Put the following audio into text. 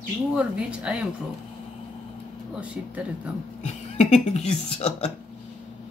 You are bitch, I am pro. Oh shit, that is dumb. You suck.